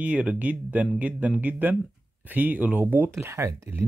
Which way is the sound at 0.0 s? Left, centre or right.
Right.